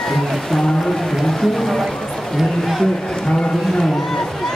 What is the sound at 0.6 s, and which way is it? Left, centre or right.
Speech, centre.